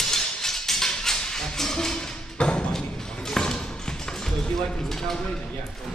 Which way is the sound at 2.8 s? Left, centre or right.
Centre.